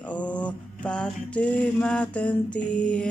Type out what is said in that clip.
Oo päättymätön tie.